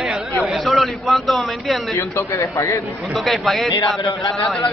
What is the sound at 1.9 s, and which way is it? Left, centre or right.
Speech, left.